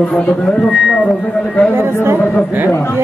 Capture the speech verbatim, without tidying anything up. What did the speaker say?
Cuando te den los claros, déjale caer los fierros al costilla.